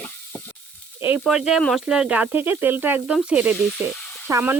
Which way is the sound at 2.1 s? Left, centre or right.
Right.